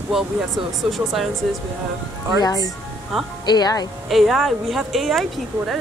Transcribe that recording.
Well, we have social sciences, we have arts. AI. Huh? AI. AI. We have AI people. That